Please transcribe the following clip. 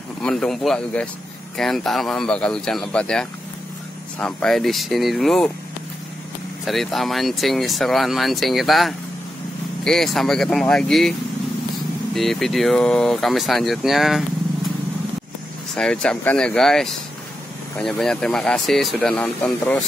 Mendung pula tuh guys. Kayak ntar malam bakal hujan lebat ya. Sampai di sini dulu cerita mancing, keseruan mancing kita. Oke, sampai ketemu lagi di video kami selanjutnya. Saya ucapkan ya guys, banyak-banyak terima kasih sudah nonton terus.